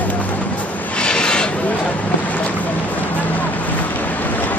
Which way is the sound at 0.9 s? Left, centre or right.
Centre.